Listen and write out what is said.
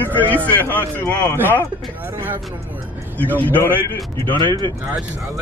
He said, huh, too long, huh? I don't have it no more. You donated it? You donated it? No, I